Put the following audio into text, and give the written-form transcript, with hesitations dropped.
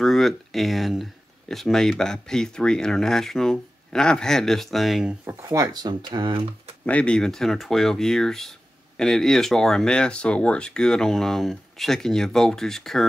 Through it, and it's made by P3 International. And I've had this thing for quite some time, maybe even 10 or 12 years. And it is RMS, so it works good on checking your voltage, current.